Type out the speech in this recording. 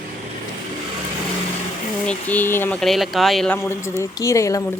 இன்னைக்கு நம்ம கடையில் காயெல்லாம் முடிஞ்சுது, கீரையெல்லாம் முடிஞ்சு.